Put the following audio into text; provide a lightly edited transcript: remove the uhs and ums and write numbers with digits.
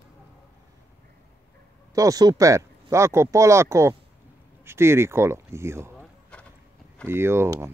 To super, tako polako, štiri kolo. Jo. Jo.